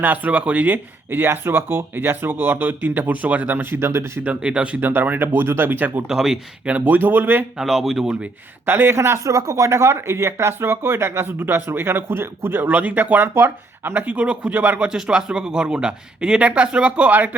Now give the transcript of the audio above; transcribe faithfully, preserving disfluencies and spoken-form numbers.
আশ্রয়বাক্য, এই যে এই যে আশ্রয়বাক্য, এই যে আশ্রয়বাক্য, অত তিনটা ফুলস্টপ আছে, তার মানে সিদ্ধান্ত, এটা সিদ্ধান্ত, এটাও সিদ্ধান্ত, তার মানে এটা বৈধতা বিচার করতে হবে। এখানে বৈধ বলবে, নাহলে অবৈধ বলবে। তাহলে এখানে আশ্রয়বাক্য কয়টা ঘর? এই যে একটা আশ্রয়বাক্য, এটা একটা আশ্রয়, দুটো আশ্রয়। এখানে খুঁজে খুঁজে লজিকটা করার পর আমরা কি করবো? খুঁজে বার করার চেষ্টা আশ্রয়বাক্য ঘর কোনটা। এই যে এটা একটা আশ্রয়বাক্য, আরেকটা।